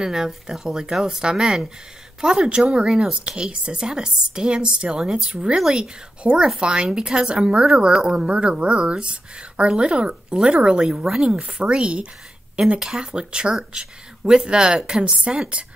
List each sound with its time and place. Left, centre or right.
0.0 s speech: centre
8.3 s speech: right